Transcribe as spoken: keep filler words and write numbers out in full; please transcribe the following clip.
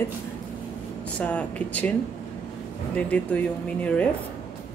Sa kitchen. Then dito yung mini ref.